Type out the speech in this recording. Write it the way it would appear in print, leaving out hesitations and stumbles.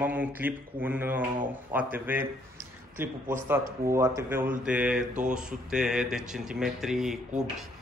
Am un clip cu un ATV, clipul postat cu ATV-ul de 200 de centimetri cubi.